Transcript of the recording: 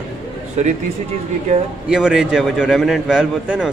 Sir ये तीसरी चीज़ की क्या है? ये वो रिज है, वो जो रेमिनेंट वाल्व होता है ना।